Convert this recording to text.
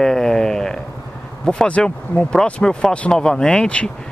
Vou fazer um próximo, eu faço novamente.